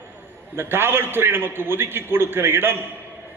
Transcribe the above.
இந்த காவல்துறை நமக்கு ஒதுக்கி கொடுக்கிற இடம்.